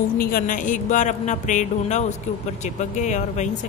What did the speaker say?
नहीं करना। एक बार अपना प्रे ढूंढा, उसके ऊपर चिपक गए और वहीं से।